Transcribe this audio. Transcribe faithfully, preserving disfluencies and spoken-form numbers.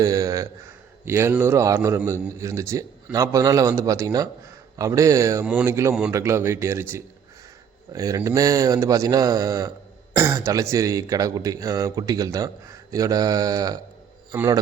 ஏழ்நூறு ஆறுநூறு இருந்துச்சு. நாற்பது நாளில் வந்து பார்த்திங்கன்னா அப்படியே மூணு கிலோ மூன்றரை கிலோ வெயிட் ஏறிச்சு. ரெண்டுமே வந்து பார்த்திங்கன்னா தலைச்சேரி கிடா குட்டி குட்டிகள் தான். இதோட நம்மளோட.